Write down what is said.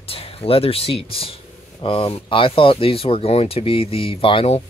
Leather seats. I thought these were going to be the vinyl.